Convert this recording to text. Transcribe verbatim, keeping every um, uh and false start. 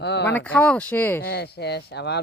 মানে খাওয়া শেষ? হ্যাঁ, শেষ আবার।